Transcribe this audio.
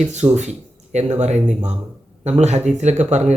സൂഫി എന്ന് പറയുന്ന ഇമാമ് നമ്മൾ ഹദീസിലൊക്കെ പറഞ്ഞു.